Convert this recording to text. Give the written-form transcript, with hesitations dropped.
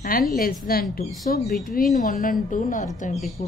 And less than 2. So between 1 and 2ன்னு அர்த்தம். இப்படி.